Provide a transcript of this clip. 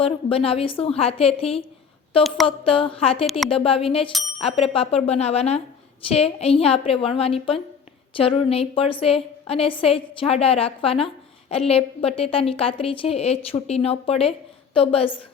બનાવીશું હાથેથી. તો ફક્ત હાથેથી દબાવીને જ આપણે પાપડ બનાવવાના છે. અહીંયા આપણે વણવાની પણ જરૂર નહીં પડશે અને સહેજ જાડા રાખવાના, એટલે બટેટાની કાતરી છે એ છૂટી ન પડે. તો બસ.